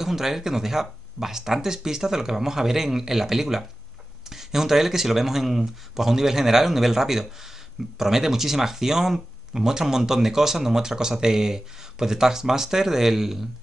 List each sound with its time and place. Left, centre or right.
0.0 s speech: centre